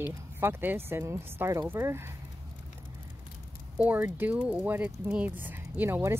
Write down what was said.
fuck this and start over, or do what it needs, you know, what is